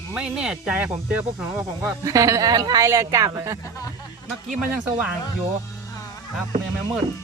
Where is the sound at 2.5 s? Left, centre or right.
Right.